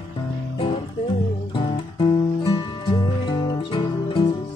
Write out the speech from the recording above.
Anything to you, Jesus.